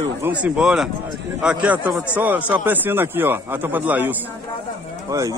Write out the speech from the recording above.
Vamos embora. Aqui a tropa, só apreciando aqui, ó, a tropa do Laílson. Olha aí.